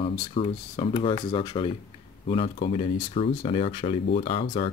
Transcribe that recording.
screws. Some devices actually do not come with any screws, and they actually both halves are